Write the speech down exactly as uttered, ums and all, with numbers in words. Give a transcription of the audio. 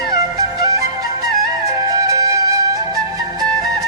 (no speech)